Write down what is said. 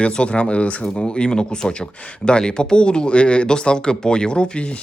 900 грам, ну, именно кусочок. Далі, по поводу доставки по Європі.